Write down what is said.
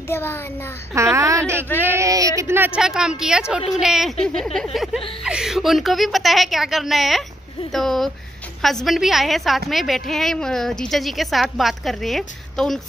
दीवाना। हाँ देखिए कितना अच्छा काम किया छोटू ने। उनको भी पता है क्या करना है। तो हस्बैंड भी आए हैं साथ में, बैठे हैं जीजा जी के साथ बात कर रहे हैं, तो उन।